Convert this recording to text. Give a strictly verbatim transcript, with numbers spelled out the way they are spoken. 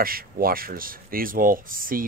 Washers. These will see.